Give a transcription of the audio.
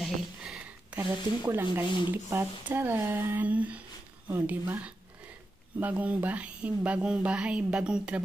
Dahil karating ko lang galing naglipat. Charan! O, di ba? Bagong bahay, bagong bahay, bagong trabaho.